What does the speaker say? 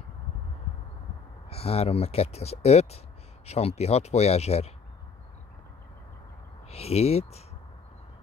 3 meg 2 az 5, Sampi 6, Voyager 7.